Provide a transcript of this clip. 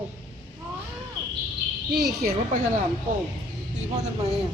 นี่เขียนว่าปลาฉลามกบตีพ่อทำไมอ่ะ